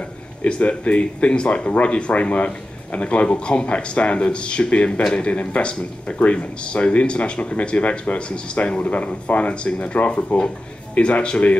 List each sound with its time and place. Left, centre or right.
0.6 s speech: left
6.1 s speech: left